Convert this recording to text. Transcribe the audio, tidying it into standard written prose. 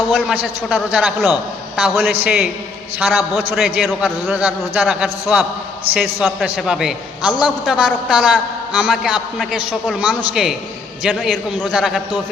শাওয়াল মাসে ছোটা রোজা রাখলো, তাহলে সে সারা বছরে যে রোজা রাখার সওয়াব, সেই সওয়াবটা সে পাবে। আল্লাহ তাবারক তাআলা আমাকে আপনাকে সকল মানুষকে যেন এরকম রোজা রাখার তৌফিক।